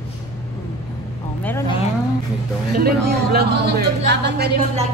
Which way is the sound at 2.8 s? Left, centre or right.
Right.